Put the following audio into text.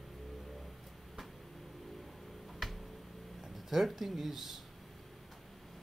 And the third thing is,